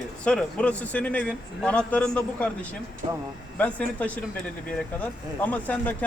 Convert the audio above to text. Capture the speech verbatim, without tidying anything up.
Sarı, burası senin evin. Anahtarın da bu kardeşim. Tamam. Ben seni taşırım belirli bir yere kadar. Ama sen de